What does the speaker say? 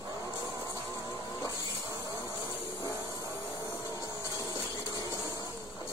(no speech)